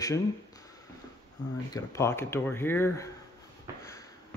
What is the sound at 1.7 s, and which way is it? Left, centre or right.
Speech, centre.